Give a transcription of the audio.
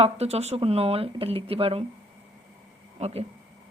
রক্তচোষক নল, এটা লিখতে পারো। ওকে।